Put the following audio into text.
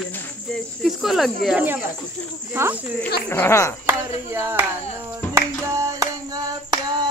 किसको लग गया? हाँ?